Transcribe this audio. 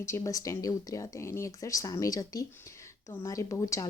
જે બસ સ્ટેન્ડે ઉતર્યા હતા એની એક્ઝેક્ટ સામે જ હતી. તો અમારે બહુ ચાલ.